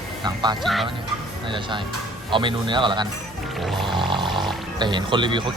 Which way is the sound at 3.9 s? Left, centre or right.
Centre.